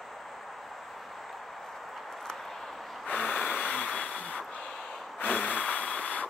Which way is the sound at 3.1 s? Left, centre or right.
Left.